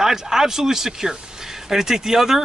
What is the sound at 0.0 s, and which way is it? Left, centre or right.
Speech, centre.